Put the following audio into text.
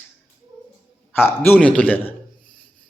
हा, घेऊन येतो त्याला.